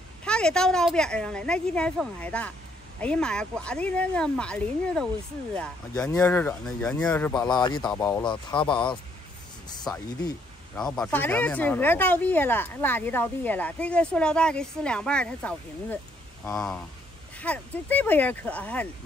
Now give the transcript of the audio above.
他给倒边上了。那几天风还大，哎呀妈呀，刮的那个满林子都是啊。人家是怎的？人家是把垃圾打包了，他把撒一地，然后把把这个纸盒倒地下了，垃圾倒地下了，这个塑料袋给撕两半，他找瓶子。啊。他就这波人可恨。